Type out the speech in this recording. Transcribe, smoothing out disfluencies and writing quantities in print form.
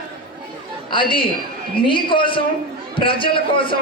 అది మీకోసం, ప్రజల కోసం.